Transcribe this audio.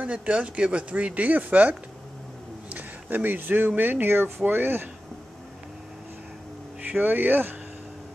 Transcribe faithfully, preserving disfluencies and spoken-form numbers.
And it does give a three D effect. Let me zoom in here for you. Show you.